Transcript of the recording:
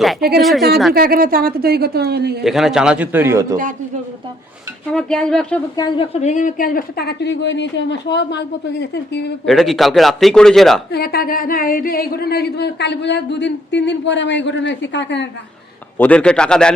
এখানে আমার চানাচুর কারখানা, চানাচুর তৈরি করতে পারবে না। এখানে চানাচুর তৈরি হতো। চানাচুর তৈরি করতাম। আমার ক্যাশ বাক্স ভেঙে আমার ক্যাশ বাক্স টাকা চুরি করে নিয়েছে। আমার সব মালপত্র গেছে কিভাবে। এটা কি কালকে রাত্রেই করেছে এরা? এরা কালকে না, এই ঘটনা হয়েছে তোমার কালী পূজার দুদিন 3 দিন পরে আমার এই ঘটনা হয়েছে কারখানাটা। ওদেরকে টাকা দেন।